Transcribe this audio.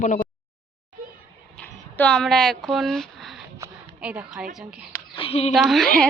তো আমরা এখন এই দেখো আরেকজনকে। তো আমরা।